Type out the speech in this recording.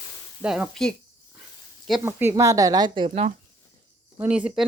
ได้มักพริก เก็บมักพริกมาได้หลายเติบเนาะ มื้อนี้สิเป็น